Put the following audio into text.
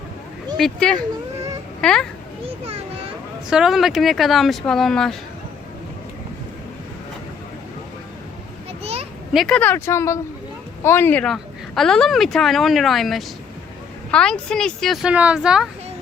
Bitti. He? Bir tane. Soralım bakayım ne kadarmış balonlar. Hadi. Ne kadar uçan balon? 10 lira. Alalım mı bir tane? 10 liraymış. Hangisini istiyorsun Ravza?